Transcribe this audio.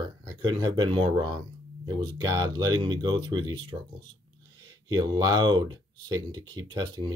I couldn't have been more wrong. It was God letting me go through these struggles. He allowed Satan to keep testing me.